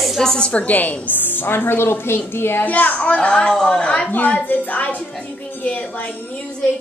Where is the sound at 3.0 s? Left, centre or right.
Left.